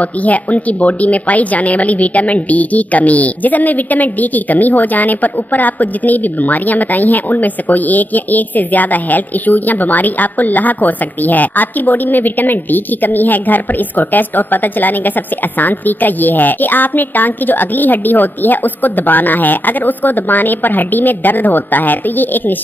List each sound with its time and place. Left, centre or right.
0.2 s a woman's voice: left